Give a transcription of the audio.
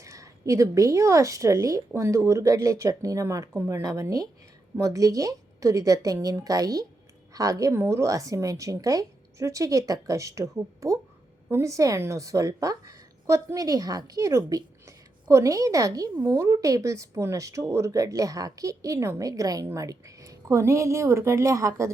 ಇದು ಬೇಯೋ ಅಷ್ಟರಲ್ಲಿ ಒಂದು ಹುರ್ಗಡ್ಲೆ ಚಟ್ನಿನ ಮಾಡ್ಕೊಂಬರೋಣ ಬನ್ನಿ. ಮೊದಲಿಗೆ ತುರಿದ ತೆಂಗಿನಕಾಯಿ, ಹಾಗೆ 3 ಹಸಿಮೆಣಸಿನ್ಕಾಯಿ, ರುಚಿಗೆ ತಕ್ಕಷ್ಟು ಉಪ್ಪು, ಹುಣಸೆಹಣ್ಣು ಸ್ವಲ್ಪ, ಕೊತ್ತಂಬರಿ ಹಾಕಿ ರುಬ್ಬಿ. ಕೊನೆಯದಾಗಿ 3 ಟೇಬಲ್ ಸ್ಪೂನಷ್ಟು ಹುರ್ಗಡ್ಲೆ ಹಾಕಿ ಇನ್ನೊಮ್ಮೆ ಗ್ರೈಂಡ್ ಮಾಡಿ. ಕೊನೆಯಲ್ಲಿ ಹುರ್ಗಡ್ಲೆ ಹಾಕೋದ್ರಿಂದ.